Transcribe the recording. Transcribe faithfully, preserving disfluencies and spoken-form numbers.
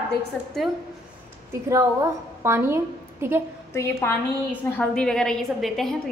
आप देख सकते हो, दिख रहा होगा पानी है, ठीक है। तो ये पानी, इसमें हल्दी वगैरह ये सब देते हैं। तो।